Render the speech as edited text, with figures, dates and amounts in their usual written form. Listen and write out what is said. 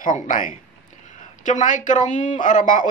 ផងដែរ។ ចំណែកក្រុមរបស់